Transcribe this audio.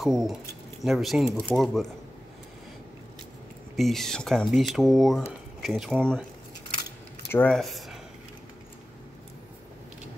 Cool. Never seen it before, but Beast, some kind of Beast War, Transformer, Giraffe.